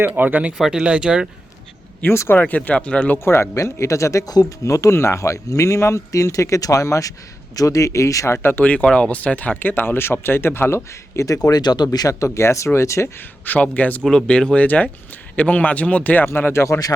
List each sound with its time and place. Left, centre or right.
0.0 s speech: right
0.6 s speech: centre
2.1 s speech: left
2.4 s a man's voice: left
3.2 s speech: left
3.5 s speech: left
8.4 s speech: left
8.6 s speech: left
11.4 s speech: left
13.1 s a man's voice: left
14.0 s a man's voice: centre
16.2 s speech: left